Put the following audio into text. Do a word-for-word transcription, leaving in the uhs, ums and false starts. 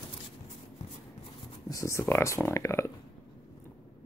This is the glass one I got.